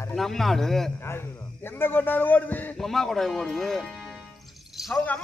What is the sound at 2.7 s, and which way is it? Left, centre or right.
Speech, centre.